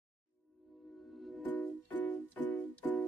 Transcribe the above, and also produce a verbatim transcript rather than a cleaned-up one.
(no speech)